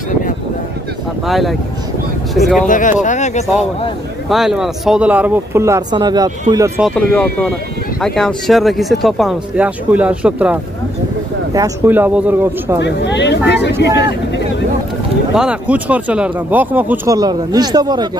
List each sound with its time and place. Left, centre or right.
1.2 s speech: centre
2.6 s speech: left
4.3 s speech: centre
6.8 s speech: centre
12.8 s speech: left
15.3 s speech: centre